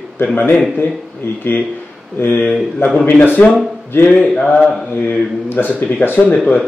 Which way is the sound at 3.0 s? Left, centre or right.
Left.